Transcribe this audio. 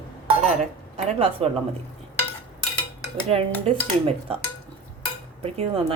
ഒരു അര ഗ്ലാസ് വെള്ളം മതി. ഒരു 2 സ്റ്റീം വരുത്താം. അപ്പോഴേക്കും ഇത് നന്നായി.